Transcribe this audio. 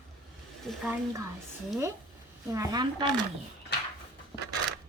이건 거실, 이건 안방이에요.